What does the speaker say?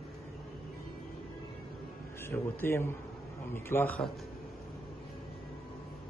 שירותים, המקלחת.